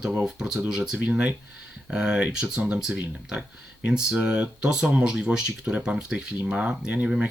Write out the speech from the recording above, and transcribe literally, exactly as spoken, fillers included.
W procedurze cywilnej e, i przed sądem cywilnym, tak? Więc e, to są możliwości, które pan w tej chwili ma. Ja nie wiem, jak.